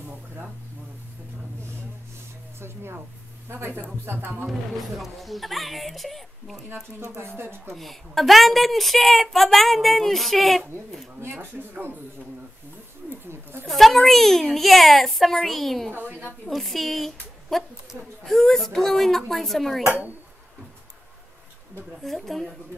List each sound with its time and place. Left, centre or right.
2.6 s speech: right
4.5 s a woman's voice: centre
7.2 s speech: right
7.7 s a woman's voice: centre
11.3 s a man's voice: right
13.3 s a sound: right
13.7 s a woman's voice: centre
22.0 s a woman's voice: centre